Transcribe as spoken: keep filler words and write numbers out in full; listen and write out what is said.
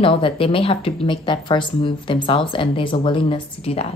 Know that they may have to make that first move themselves, and there's a willingness to do that.